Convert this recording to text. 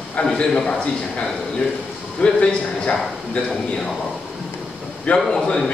那女生有没有把自己想象的时候，你可不可以分享一下你的童年，好不好？不要跟我说你。